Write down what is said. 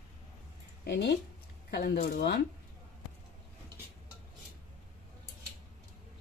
இனி கலந்து விடுவோம்.